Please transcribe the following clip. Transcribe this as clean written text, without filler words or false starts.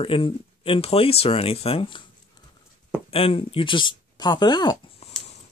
In place or anything. And you just pop it out.